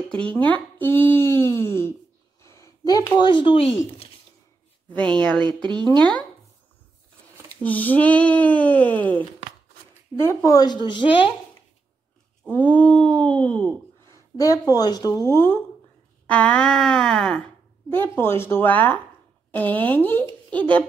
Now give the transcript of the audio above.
Letrinha I. Depois do I, vem a letrinha G. Depois do G, U. Depois do U, A. Depois do A, N. E depois